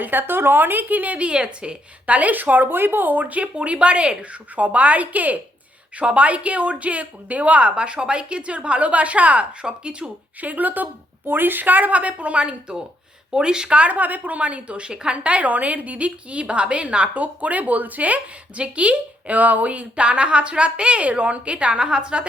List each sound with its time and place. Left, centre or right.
0.0 s a woman's voice: right
1.3 s speech: right
2.0 s speech: right
3.4 s a woman's voice: right
10.4 s speech: right
11.3 s a woman's voice: right
13.8 s a woman's voice: right